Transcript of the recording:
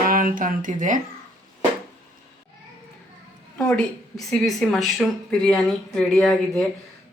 ಅಂತ ಅಂತಿದೆ. ನೋಡಿ, ಬಿಸಿ ಬಿಸಿ ಮಶ್ರೂಮ್ ಬಿರಿಯಾನಿ ರೆಡಿಯಾಗಿದೆ.